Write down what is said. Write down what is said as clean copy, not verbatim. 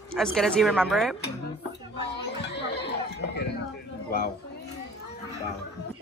As good as you remember it? Wow. Wow.